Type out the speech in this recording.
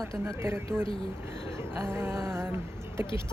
На території таких.